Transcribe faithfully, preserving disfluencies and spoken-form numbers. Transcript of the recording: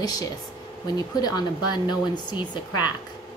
Delicious. When you put it on a bun, no one sees the crack.